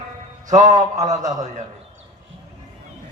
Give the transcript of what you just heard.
সব আলাদা হয়ে যাবে।